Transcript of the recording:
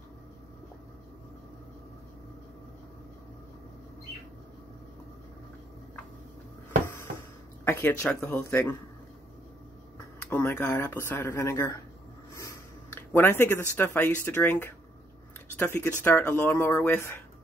I can't chug the whole thing. Oh my God, apple cider vinegar. When I think of the stuff I used to drink, stuff you could start a lawnmower with.